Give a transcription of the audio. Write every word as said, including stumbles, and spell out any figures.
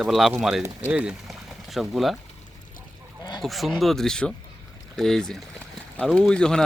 আবার লাফও মারে। এই যে সবগুলা খুব সুন্দর দৃশ্য। এই যে আর ওই যে ওখানে।